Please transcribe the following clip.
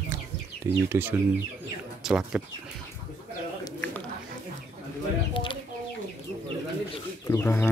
Di Dusun Claket, Kelurahan.